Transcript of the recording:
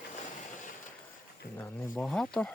Да, небагато.